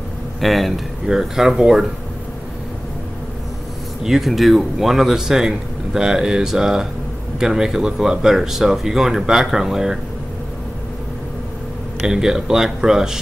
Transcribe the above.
And you're kind of bored, you can do one other thing that is going to make it look a lot better. So if you go on your background layer and get a black brush.